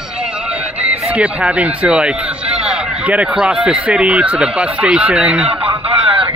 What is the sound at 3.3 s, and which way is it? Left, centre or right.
Speech, centre.